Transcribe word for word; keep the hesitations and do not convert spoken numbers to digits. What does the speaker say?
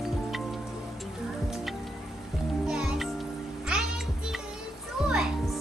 Yes, I do.